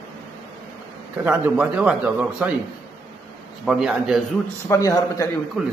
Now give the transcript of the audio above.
كان عندهم واحدة واحدة، دروك صايف اسبانيا عندها زوج، اسبانيا هربت عليهم الكل.